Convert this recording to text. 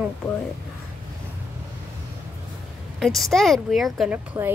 But instead, we are gonna play